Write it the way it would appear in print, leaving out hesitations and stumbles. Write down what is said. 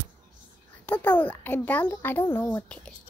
I thought that was, I don't know what it is.